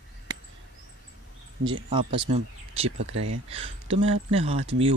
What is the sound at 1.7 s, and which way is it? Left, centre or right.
Speech, centre.